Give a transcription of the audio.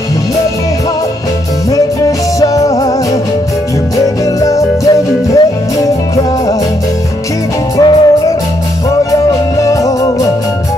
You make me hot, you make me sigh. You make me laugh, then you make me cry. Keep me falling for your love.